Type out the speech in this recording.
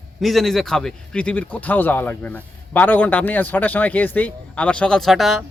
নিজে নিজে খাবে, পৃথিবীর কোথাও যাওয়া লাগবে না। 12 ঘন্টা আপনি 6টার সময় খেয়েছি, আবার সকাল 6টা।